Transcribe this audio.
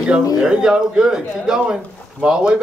You go. There you go. Good. Keep going. Come all the way back.